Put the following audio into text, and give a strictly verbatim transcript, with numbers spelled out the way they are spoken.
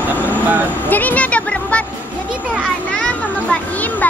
Jadi ini ada berempat. Jadi Teh Ana, Mama Baim,